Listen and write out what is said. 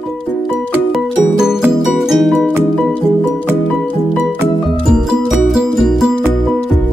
(no speech)